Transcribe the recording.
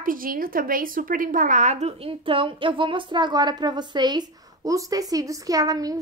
Rapidinho também, super embalado. Então, eu vou mostrar agora pra vocês os tecidos que ela me